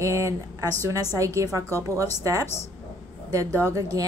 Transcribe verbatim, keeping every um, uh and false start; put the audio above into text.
And as soon as I give a couple of steps, the dog again.